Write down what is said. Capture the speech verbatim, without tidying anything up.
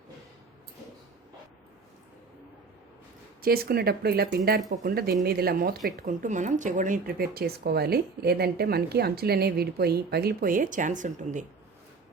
చేసుకునేటప్పుడు ఇలా పిండారిపోకుండా దీని మీద ఇలా మూత పెట్టుకుంటూ మనం చెగోడీలు ప్రిపేర్ చేసుకోవాలి. లేదంటే మనకి అంచులనేవి విడిపోయి పగిలిపోయే ఛాన్స్ ఉంటుంది.